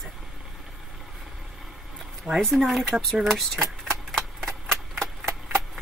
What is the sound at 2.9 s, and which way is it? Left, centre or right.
Speech, right.